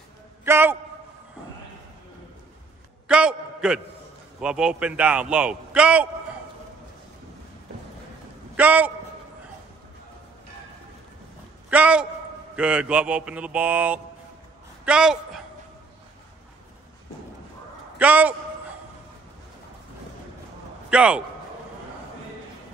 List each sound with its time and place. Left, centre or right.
0.5 s a sound: centre
3.1 s a sound: centre
4.4 s a man's voice: centre
8.5 s a man's voice: centre
11.7 s a man's voice: centre
17.9 s a man's voice: centre
20.9 s a man's voice: centre